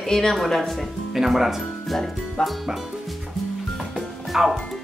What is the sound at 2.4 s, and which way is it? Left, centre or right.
Music, centre.